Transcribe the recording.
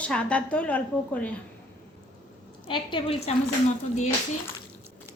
সাদা তেল অল্প করে 1 টেবিল চামচের মতো দিয়েছি।